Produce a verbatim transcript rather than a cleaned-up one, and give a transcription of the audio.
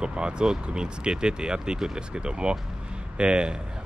パーツを組み付けててやっていくんですけども、えー。